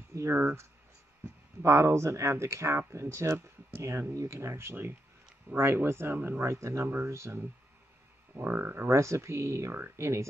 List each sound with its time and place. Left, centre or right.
0.3 s speech: right
4.4 s speech: right
6.4 s speech: right
8.4 s speech: right
8.8 s speech: right